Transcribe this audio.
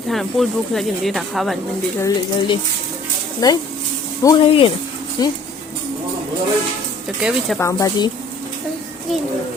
હા, ફૂલ ભૂખ લાગી ને રીટા ખાવાની મંડી જલ્દી જલ્દી. નહીં ભૂખ લાગી ગઈ ને? હમ? તો કેવી છે પાઉંભાજી?